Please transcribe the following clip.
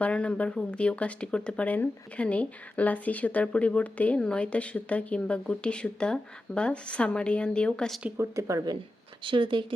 12 নম্বর hook দিয়েও কাজটি করতে পারেন। এখানে লাসি সুতার পরিবর্তে নয়তা সুতা কিংবা গুটি সুতা বা সামারিয়ান দিয়েও কাজটি করতে পারবেন। শুরুতে একটি